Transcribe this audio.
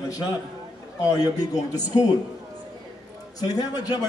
A job or you'll be going to school. So if you have a job.